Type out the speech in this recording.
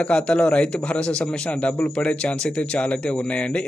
ఖాతాలో రైతు భరోసా సంబంధించిన డబ్బులు పడే ఛాన్స్ అయితే చాలా అయితే ఉన్నాయండి.